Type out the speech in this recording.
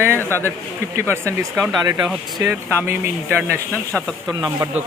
তাদের 50% ডিসকাউন্ট। আর এটা হচ্ছে তামিম ইন্টারন্যাশনাল, 77 নাম্বার দোকান।